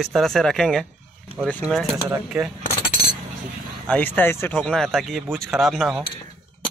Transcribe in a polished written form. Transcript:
इस तरह से रखेंगे और इसमें ऐसे रख के आहिस्ते आहिस्ते ठोकना है ताकि ये बूच ख़राब ना हो।